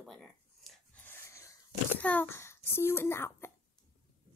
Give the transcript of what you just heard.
Winner. So, see you in the outfit.